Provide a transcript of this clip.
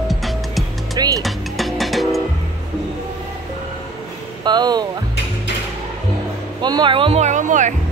3, 4. One more, one more, one more.